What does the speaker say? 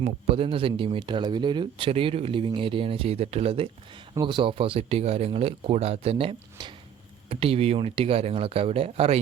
30 എന്ന സെൻറ്റിമീറ്റർ അളവിലൊരു ചെറിയൊരു ലിവിങ് ഏരിയയാണ് ചെയ്തിട്ടുള്ളത്. നമുക്ക് സോഫ സെറ്റ് കാര്യങ്ങൾ കൂടാതെ തന്നെ TV unit കാര്യങ്ങളൊക്കെ അവിടെ അറേഞ്ച്.